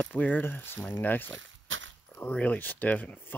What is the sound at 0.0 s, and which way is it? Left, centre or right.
Speech, left.